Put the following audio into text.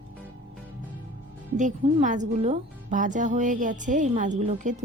দেখুন মাছগুলো ভাজা হয়ে গেছে। এই মাছগুলোকে।